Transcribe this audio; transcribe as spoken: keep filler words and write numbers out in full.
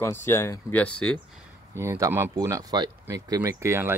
Perkongsian biasa yang tak mampu nak fight mereka-mereka yang lain.